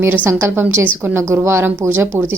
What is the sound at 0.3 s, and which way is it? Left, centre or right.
A woman's voice, right.